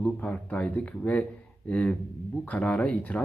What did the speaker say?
Park'taydık ve bu karara itiraz.